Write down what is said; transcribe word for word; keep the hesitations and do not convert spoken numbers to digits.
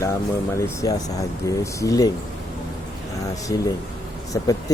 Lama Malaysia sahaja, syiling. Ha, syiling. Seperti.